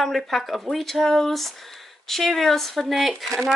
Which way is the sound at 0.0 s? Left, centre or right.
Centre.